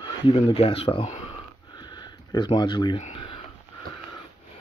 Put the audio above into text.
Even the gas valve is modulating.